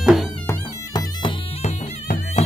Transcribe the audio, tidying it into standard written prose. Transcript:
(no speech)